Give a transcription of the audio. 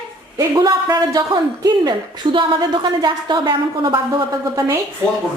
এগুলো আপনারা যখন কিনবেন, শুধু আমাদের দোকানে যে আসতে হবে এমন কোনো বাধ্যবাধকতা নেই। ফোন।